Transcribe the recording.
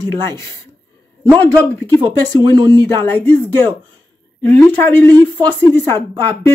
The life. Not drop the pikin for person wey no need am. Like this girl literally forcing this her baby.